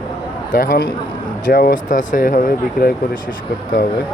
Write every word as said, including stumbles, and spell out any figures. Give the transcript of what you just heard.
তো এখন যে অবস্থা আছে এভাবে বিক্রয় করে শেষ করতে হবে।